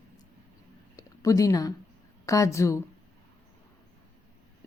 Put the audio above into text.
पुदिना, काजू.